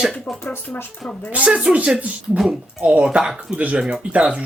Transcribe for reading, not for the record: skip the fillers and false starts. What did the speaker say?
Ty po prostu masz problemy. Przesuń się, ty. Bum. O, tak, uderzyłem ją. I teraz już.